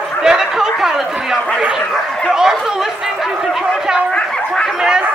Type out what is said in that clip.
They're the co-pilots of the operation. They're also listening to Control Tower for commands.